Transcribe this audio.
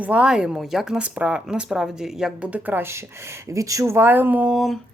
Відчуваємо, як насправді, як буде краще. Відчуваємо.